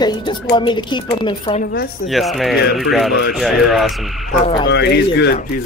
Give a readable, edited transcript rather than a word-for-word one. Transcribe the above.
You just want me to keep them in front of us? Yes, ma'am. You Yeah, pretty got it. much. Yeah, you're awesome. Perfect. All right, he's good. He's